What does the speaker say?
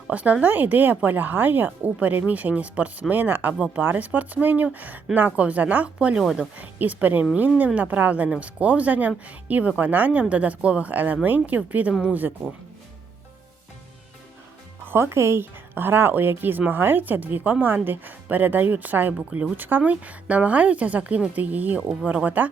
Основна ідея полягає у переміщенні спортсмена або пари спортсменів на ковзанах по льоду із перемінним направленим сковзанням і виконанням додаткових елементів під музику. Хокей – гра, у якій змагаються дві команди, передають шайбу ключками, намагаються закинути її у ворота.